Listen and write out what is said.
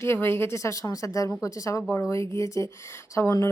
হয়ে গেছে, সব সংসার ধর্ম করছে, সবাই বড় হয়ে গিয়েছে, সব অন্য।